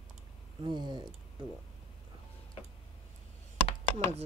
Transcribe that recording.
まず。